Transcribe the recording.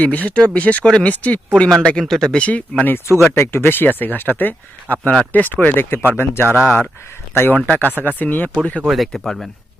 বিশেষ করে মিষ্টির পরিমাণটা কিন্তু এটা বেশি, মানে সুগারটা একটু বেশি আছে ঘাসটাতে। আপনারা টেস্ট করে দেখতে পারবেন যারা আর তাইওয়ানটা কাছাকাছি নিয়ে পরীক্ষা করে দেখতে পারবেন।